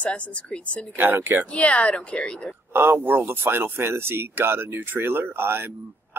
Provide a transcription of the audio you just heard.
Assassin's Creed Syndicate. I don't care. Yeah, I don't care either. World of Final Fantasy got a new trailer. I'm